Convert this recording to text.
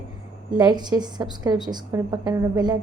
Like చేసి subscribe చేసుకొని పక్కన ఉన్న బెల్.